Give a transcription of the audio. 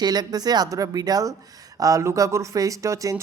সেই লাগতেছে। আতুরা বিড়াল, লুকাকুর ফেসটাও চেঞ্জ।